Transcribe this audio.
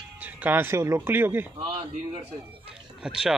कहाँ से हो? लोकल ही हो गए? हाँ, दीनगढ़ से। अच्छा।